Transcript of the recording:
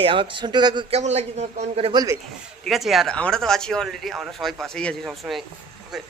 আমার সন্টু কাকু কেমন লাগছে তোমার কমেন্ট করে বলবে, ঠিক আছে? আর আমরা তো আছি অলরেডি, আমরা সবাই পাশেই আছি সবসময়, ওকে।